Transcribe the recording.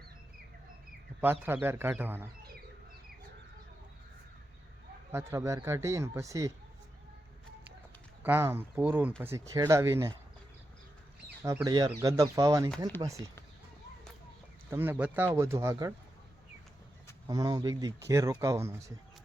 પાથરા બહાર કાઢવાના. પાથરા બહાર કાઢીને પછી કામ પૂરું ને પછી ખેડાવીને આપણે યાર ગદપ વાવવાની છે ને પછી તમને બતાવો બધું આગળ. હમણાં હું બે દી ઘેર રોકાવાનો છે.